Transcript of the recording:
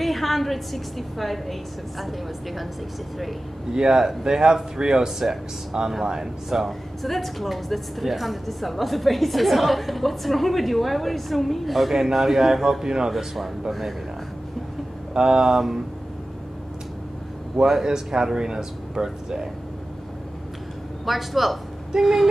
365 aces. I think it was 363. Yeah, they have 306 online, so. So that's close. That's 300. It's a lot of aces. What's wrong with you? Why were you so mean? Okay, Nadia, I hope you know this one, but maybe not. What is Katerina's birthday? March 12th. Ding, ding,